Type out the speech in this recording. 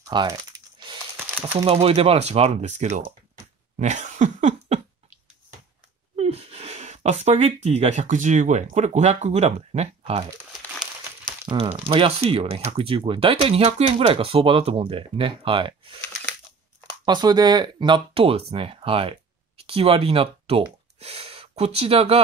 はい。そんな思い出話もあるんですけど、ね。スパゲッティが115円。これ 500g だよね。はい。うん。まあ、安いよね。115円。だいたい200円ぐらいが相場だと思うんで、ね。はい。まあ、それで、納豆ですね。はい。ひき割り納豆。こちらが、